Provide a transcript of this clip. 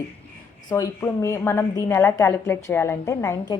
So ఇప్పుడు మనం దీన్ని ఎలా క్యాలిక్యులేట్ చేయాలంటే 9 kg.